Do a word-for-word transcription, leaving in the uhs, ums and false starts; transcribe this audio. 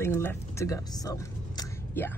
Left to go. So yeah.